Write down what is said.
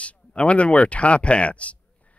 I want them to wear top hats.